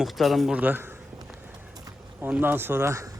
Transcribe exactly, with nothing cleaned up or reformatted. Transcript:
Muhtarım burada. Ondan sonra.